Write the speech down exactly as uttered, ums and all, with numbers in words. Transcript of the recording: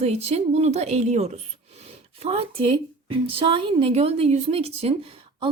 için bunu da eliyoruz. Fatih Şahin'le gölde yüzmek için